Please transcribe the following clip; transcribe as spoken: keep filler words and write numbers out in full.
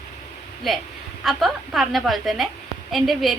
അല്ലേ? അപ്പോൾ പറഞ്ഞ പോലെ തന്നെ എന്റെ പേര്.